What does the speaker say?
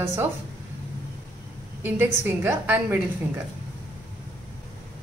Of index finger and middle finger.